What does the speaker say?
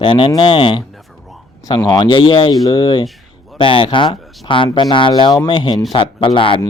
แต่แน่ๆสังหรณ์แย่ๆอยู่เลย แปลกฮะผ่านไปนานแล้วไม่เห็นสัตว์ประหลาด